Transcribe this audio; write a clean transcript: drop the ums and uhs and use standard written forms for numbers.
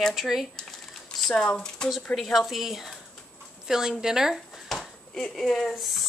Pantry. So it was a pretty healthy, filling dinner. It is